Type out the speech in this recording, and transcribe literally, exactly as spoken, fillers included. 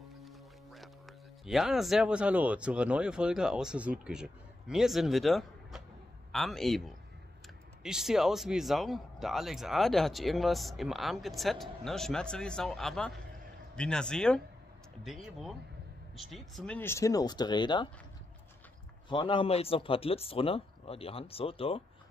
Ja, servus, hallo zu einer neuen Folge aus der Sudküche. Wir sind wieder am Evo. Ich sehe aus wie Sau. Der Alex A, der hat sich irgendwas im Arm gezerrt, ne, Schmerzen wie Sau, aber wie ihr seht, der Evo steht zumindest hin auf der Räder. Vorne haben wir jetzt noch ein paar Glitz drunter. Ja, die Hand so, da.